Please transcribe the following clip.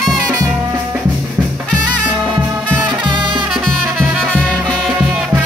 (no speech)